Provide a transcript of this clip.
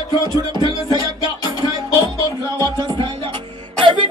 Crowd to them tell me say I got my type bumbo what a style. Every